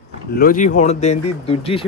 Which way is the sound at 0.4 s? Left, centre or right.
Left.